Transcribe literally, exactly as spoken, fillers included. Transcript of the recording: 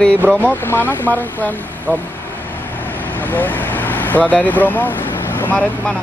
Dari Bromo kemana kemarin kalian, Om? Apa? Setelah dari Bromo kemarin kemana?